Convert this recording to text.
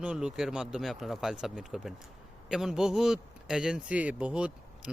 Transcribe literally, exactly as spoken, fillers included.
লোকের মাধ্যমে আপনারা ফাইল সাবমিট করবেন। এমন বহুত এজেন্সি, বহুত।